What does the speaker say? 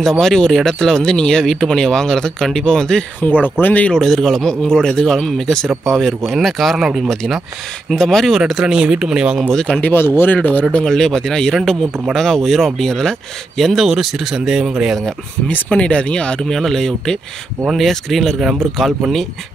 இந்த மாதிரி ஒரு இடத்துல வந்து நீங்கள் வீட்டு மனையை வாங்குறதுக்கு கண்டிப்பாக வந்து உங்களோட குழந்தைகளோட எதிர்காலமும் உங்களோட எதிர்காலமும் மிக சிறப்பாகவே இருக்கும். என்ன காரணம் அப்படின்னு பார்த்தீங்கன்னா, இந்த மாதிரி ஒரு இடத்துல நீங்கள் வீட்டு மனை வாங்கும்போது கண்டிப்பாக அது ஓரிரு வருடங்கள்லேயே பார்த்தீங்கன்னா 2-3 மடங்காக உயரும் அப்படிங்கிறதுல எந்த ஒரு சிறு சந்தேகமும் கிடையாதுங்க. மிஸ் பண்ணிடாதீங்க. அருமையான லேஅவுட்டு. உடனடியாக ஸ்க்ரீனில் இருக்க நம்பருக்கு கால் பண்ணி.